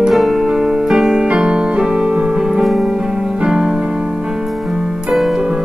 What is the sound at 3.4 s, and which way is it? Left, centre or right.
Music, centre.